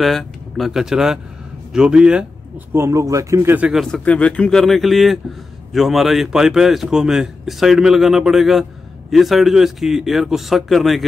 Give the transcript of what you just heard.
है, अपना कचरा है, जो भी है, उसको हम लोग वैक्यूम कैसे कर सकते हैं। वैक्यूम करने के लिए जो हमारा ये पाइप है इसको हमें इस साइड में लगाना पड़ेगा। ये साइड जो इसकी एयर को सक करने के